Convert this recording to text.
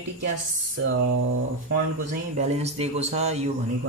क्यास फन्डको चाहिँ ब्यालेन्स दिएको छ। यो भनेको।